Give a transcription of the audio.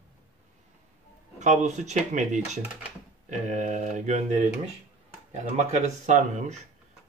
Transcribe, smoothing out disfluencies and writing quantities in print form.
Kablosu çekmediği için gönderilmiş. Yani makarası sarmıyormuş.